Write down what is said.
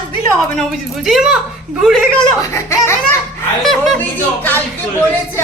দিলে হবে না। অভিজিৎ বলছে, "এ মা, ঘুরে গেল ক্যামেরা।" অভিজিৎ কালকে বলেছে।